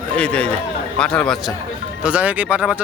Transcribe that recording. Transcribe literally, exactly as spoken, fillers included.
এই যে এই যে পাঁঠার বাচ্চা। তো যাই হোক, এই পাঁঠার বাচ্চা।